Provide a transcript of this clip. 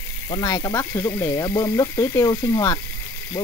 Con này các bác sử dụng để bơm nước tưới tiêu sinh hoạt, bơm.